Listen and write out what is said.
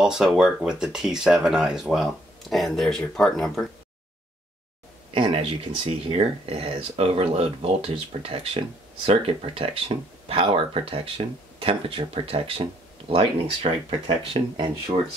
Also work with the T7i as well. And there's your part number. And as you can see here, it has overload voltage protection, circuit protection, power protection, temperature protection, lightning strike protection, and short